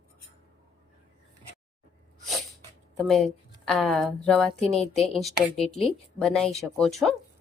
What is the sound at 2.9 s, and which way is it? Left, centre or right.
Speech, centre.